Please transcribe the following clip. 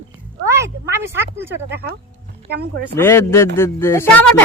ওই মামি শাক তুলছো, ওটা দেখাও কেমন করে শাক দে দে দে দে। এটা আমার।